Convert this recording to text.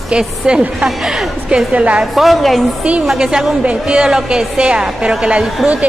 Que se la ponga encima, que se haga un vestido, lo que sea, pero que la disfrute.